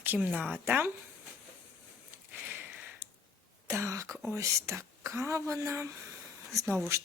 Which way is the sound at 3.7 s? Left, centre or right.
Right.